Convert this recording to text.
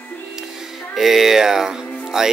A